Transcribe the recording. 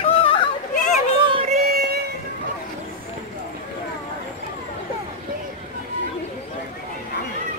Oh, che amore!